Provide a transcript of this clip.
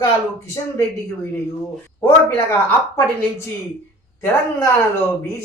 కిషన్ రెడ్డికి పోయినాయో ఓ పిల్లగా అప్పటి నుంచి తెలంగాణలో.